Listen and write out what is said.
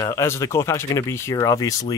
As the Copax are going to be here, obviously,